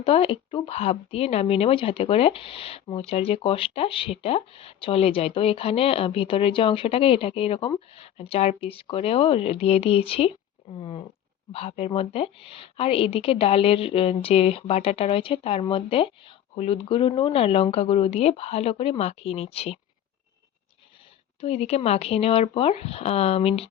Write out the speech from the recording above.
একটু ভাপ দিয়ে নামিয়ে নেবো, যাতে করে মোচার যে কষটা সেটা চলে যায়। তো এখানে ভিতরের যে অংশটাকে এটাকে এরকম 4 পিস করেও দিয়ে দিয়েছি ভাপের মধ্যে। আর এদিকে ডালের যে বাটাটা রয়েছে তার মধ্যে হলুদ গুঁড়ো, নুন আর লঙ্কা গুঁড়ো দিয়ে ভালো করে মাখিয়ে নিচ্ছি। তো এদিকে মাখিয়ে নেওয়ার পর মিনিট